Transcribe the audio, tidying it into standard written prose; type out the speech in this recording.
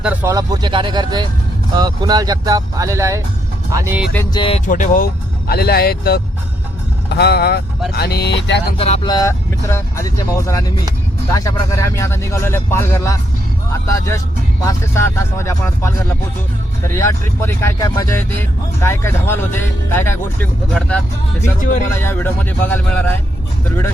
तर सोलापूरचे कार्यकर्ते कुणाल जगताप आलेले आहे आणि त्यांचे छोटे भाऊ आलेले आहेत. हा, आणि त्यानंतर आपला मित्र आदित्य भाऊ सर आणि मी. तर अशा प्रकारे आम्ही आता निघालेलो आहे पालघरला. आता जस्ट 5 ते 6 तासामध्ये आपण आता पालघरला पोहोचू. तर या ट्रिपमध्ये काय काय मजा येते, काय काय धमाल होते, काय काय गोष्टी घडतात, ते सर्व तुम्हाला या व्हिडिओमध्ये बघायला मिळणार आहे. तर व्हिडिओ.